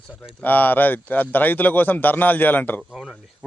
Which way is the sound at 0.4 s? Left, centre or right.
Left.